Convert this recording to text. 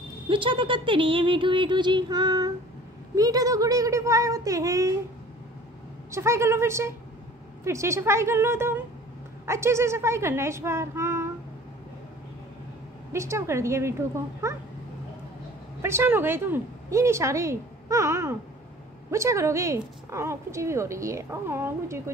गुच्छा तो करते नहीं है मीठू मीठू जी। हाँ मीठू तो गुड़ी गुड़ी बॉय होते हैं। सफाई कर लो फिर से, फिर से सफाई कर लो तुम, अच्छे से सफाई करना इस बार। हाँ डिस्टर्ब कर दिया मीठू को। हाँ परेशान हो गए तुम, ये नहीं सारे। हाँ गुच्छा करोगे? हाँ खुशी भी हो रही है। हाँ मुझे।